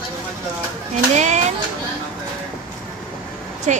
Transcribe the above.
And then check.